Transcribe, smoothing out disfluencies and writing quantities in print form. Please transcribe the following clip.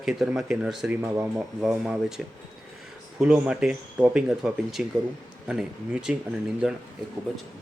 ખેતરમાં કે નર્સરીમાં વાવવામાં આવે છે. ફૂલો માટે ટોપિંગ અથવા પિંચિંગ કરવું અને મ્યુચિંગ અને નીંદણ એ ખૂબ જ.